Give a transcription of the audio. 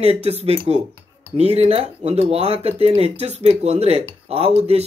ಹೆಚ್ಚಿಸಬೇಕು, ನೀರಿನ ಒಂದು ವಾಹಕತೆಯನ್ನು ಹೆಚ್ಚಿಸಬೇಕು ಅಂದರೆ ಆ ಉದ್ದೇಶ.